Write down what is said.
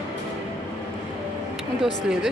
До следующего.